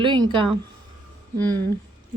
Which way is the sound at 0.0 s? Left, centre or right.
Centre.